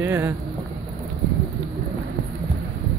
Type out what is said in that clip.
Yeah.